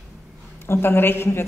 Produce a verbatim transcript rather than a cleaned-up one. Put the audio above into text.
Und dann rechnen wir